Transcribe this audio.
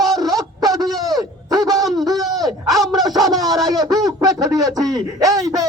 রক্ত দিয়ে, জীবন দিয়ে আমরা সবার আগে বুক পেতে দিয়েছি এই।